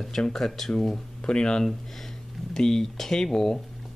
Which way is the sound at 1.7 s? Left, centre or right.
Centre.